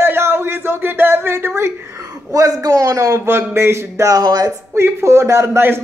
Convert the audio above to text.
Y'all we gonna get that victory. What's going on, Buck Nation Diehards? We pulled out a nice